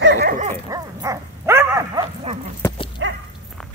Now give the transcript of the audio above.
No, it's okay.